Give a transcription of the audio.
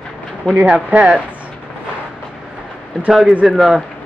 When you have pets. And Tug is in the